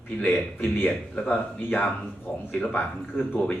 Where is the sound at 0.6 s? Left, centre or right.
Left.